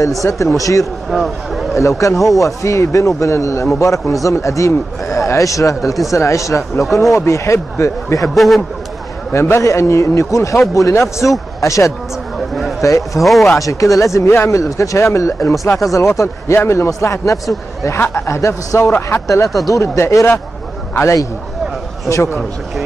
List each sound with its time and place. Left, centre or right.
0.2 s speech: left
1.1 s speech: centre
1.8 s speech: left
8.4 s speech: centre
9.3 s speech: left
13.2 s speech: centre
13.6 s speech: left
17.8 s a man's voice: left
18.4 s a man's voice: left
19.2 s a man's voice: left